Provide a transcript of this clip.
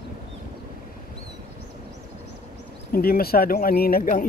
Hindi masyadong aninag ang